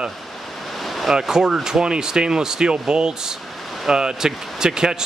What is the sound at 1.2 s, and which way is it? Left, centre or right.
Speech, centre.